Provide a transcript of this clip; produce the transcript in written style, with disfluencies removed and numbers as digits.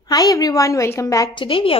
Hi everyone, welcome back. Today we are